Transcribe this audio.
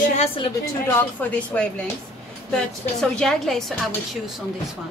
She has a little bit too dark for this wavelength, but so YAG laser I would choose on this one.